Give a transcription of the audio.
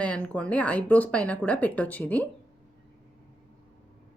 అనుకోండి, ఐబ్రోస్ పైన కూడా పెట్టొచ్చు ఇది.